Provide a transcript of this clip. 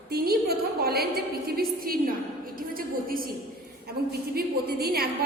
তিনি প্রথম বলেন যে পৃথিবী স্থির নয়, এটি হচ্ছে গতিশীল এবং পৃথিবী প্রতিদিন একবার।